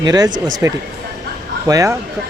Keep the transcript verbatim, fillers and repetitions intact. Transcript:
Miraj Hosapete via.